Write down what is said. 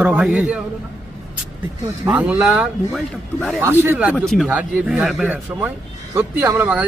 ভাই, দেওয়া হলো না। দেখতে পাচ্ছি না। বাংলার মোবাইলটা একটু আরে আমি দেখতে পাশের রাজ্য পাচ্ছি না। বিহার, যে বিহারকে এক সময় সত্যি আমরা বাঙালি।